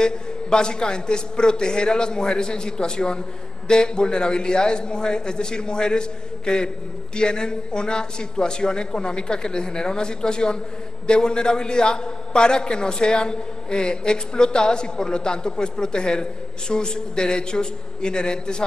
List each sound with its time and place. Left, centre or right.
0.0 s a man's voice: left